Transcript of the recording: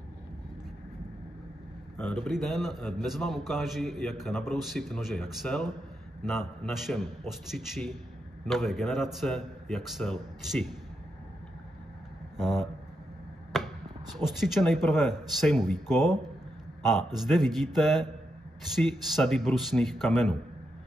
Dobrý den, dnes vám ukážu, jak nabrousit nože Yaxell na našem ostřiči nové generace Yaxell 3. Z ostřiče nejprve sejmu víko a zde vidíte tři sady brusných kamenů.